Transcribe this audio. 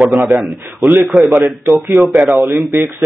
সংবর্ধনা দেন। উল্লেখ্য, এবারের টোকিও প্যারা অলিম্পিক্স।